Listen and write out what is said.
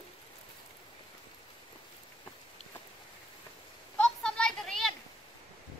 ពុកសុំលុយទៅរៀន។